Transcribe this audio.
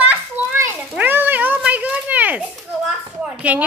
Last one. Really? Oh my goodness. This is the last one. Can you?